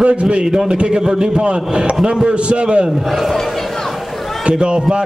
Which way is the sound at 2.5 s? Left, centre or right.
Right.